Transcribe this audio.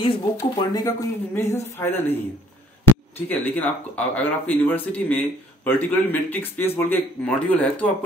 इस बुक को पढ़ने का कोई मेरे हिसाब से फायदा नहीं है, ठीक है। लेकिन आप अगर आपको यूनिवर्सिटी में particularly metric space बोल के एक मॉड्यूल है तो आपको।